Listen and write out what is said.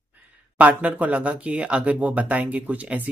Partner को लगा कि अगर वो बताएंगे कुछ ऐसी।